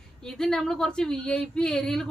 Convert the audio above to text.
ഇത് നമ്മൾ കുറച്ച് VIP ഏരിയയിൽ.